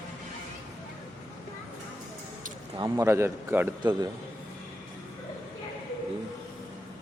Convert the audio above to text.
காமராஜருக்கு அடுத்தது.